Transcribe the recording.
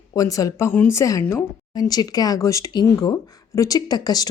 ಒಂದು ಸ್ವಲ್ಪ ಹುಣಸೆ ಹಣ್ಣು, ಒಂದು ಚಿಟಿಕೆ ಆಗೋಷ್ಟು ಇಂಗು, ರುಚಿಗೆ ತಕ್ಕಷ್ಟು.